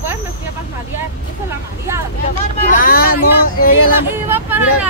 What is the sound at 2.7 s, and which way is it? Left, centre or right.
Speech, left.